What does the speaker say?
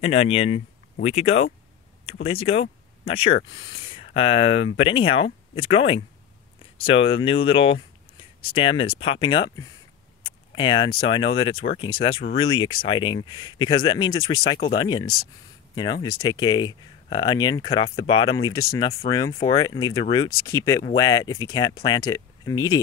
an onion a week ago, a couple days ago, not sure. But anyhow, it's growing. So the new little stem is popping up, and so I know that it's working. So that's really exciting because that means it's recycled onions. You know, just take a onion, cut off the bottom, leave just enough room for it, and leave the roots. Keep it wet if you can't plant it immediately.